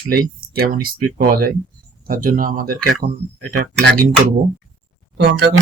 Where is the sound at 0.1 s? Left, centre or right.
Right.